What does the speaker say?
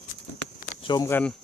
ชมกัน